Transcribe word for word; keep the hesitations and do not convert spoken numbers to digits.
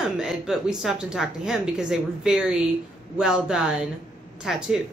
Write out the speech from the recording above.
But we stopped and talked to him because they were very well done tattoos.